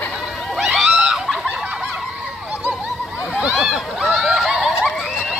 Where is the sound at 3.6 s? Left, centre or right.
Centre.